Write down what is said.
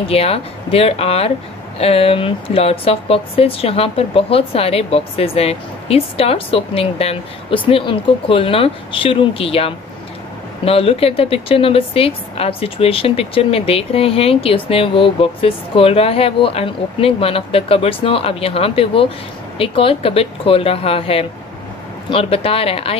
गया। There are lots of boxes, जहाँ पर बहुत सारे बॉक्सेस हैं। He starts opening them, उसने उनको खोलना शुरू किया। Now look at the picture number 6। आप सिचुएशन पिक्चर में देख रहे हैं कि उसने वो बॉक्सेस खोल रहा है। वो I am opening one of the cupboards now. अब यहाँ पे वो एक और कबर्ड खोल रहा है और बता रहा है। आई